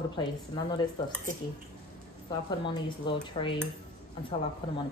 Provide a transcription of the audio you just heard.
The place, and I know that stuff's sticky, so I put them on these little trays until I put them on the